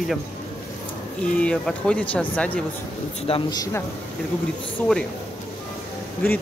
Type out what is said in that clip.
И подходит сейчас сзади вот сюда мужчина и такой говорит: «Sorry». Говорит,